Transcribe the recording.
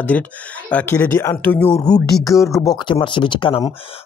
Madrid, kii la di Antonio Rudiger du bokk ci match bi ci kanam.